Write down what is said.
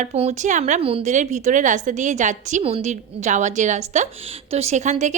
পৌঁছে আমরা মন্দিরের ভিতরে রাস্তা দিয়ে যাচ্ছি, মন্দির যাওয়ার যে রাস্তা, তো সেখান থেকে।